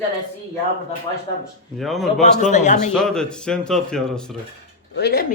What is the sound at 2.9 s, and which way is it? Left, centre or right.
A man's voice, centre.